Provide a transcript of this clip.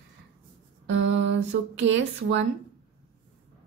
So case 1.